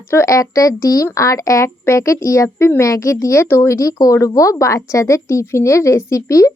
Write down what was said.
তো একটা ডিম আর এক প্যাকেট ইয়াপ্পি ম্যাগি দিয়ে তৈরি করব বাচ্চাদের টিফিনের রেসিপি।